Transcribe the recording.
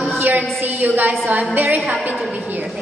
Here and see you guys, so I'm very happy to be here.